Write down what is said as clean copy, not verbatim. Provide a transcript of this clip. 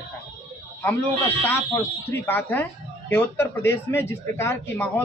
हम लोगों का साफ और सुथरी बात है कि उत्तर प्रदेश में जिस प्रकार की माहौल।